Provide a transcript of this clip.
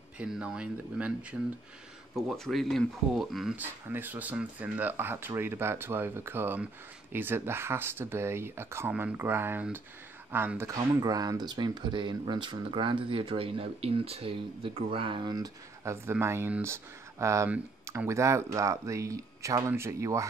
Pin 9 that we mentioned. But what's really important, and this was something that I had to read about to overcome, is that there has to be a common ground, and the common ground that's been put in runs from the ground of the Arduino into the ground of the mains, and without that, the challenge that you are